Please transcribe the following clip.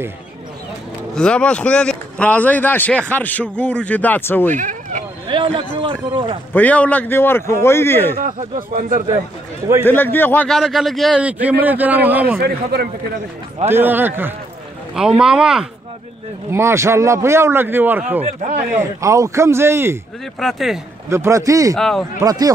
زه بس خدای دې راځئ، دا شی خرڅ شو، ګورو چې دا څه وایي. یو لک مې ورکړ وروره. په یو لک دې ورکړ، غوی دی. ته لږ دې خوا کاله کله کې کیمرې ته را مخامخ. خبره مې پکې راغله. ته هغه کړه. او ماما ماشاءالله په یو لک دې ورکړ. او کوم ځای؟ د پرتې. د پرتې؟ پرتې.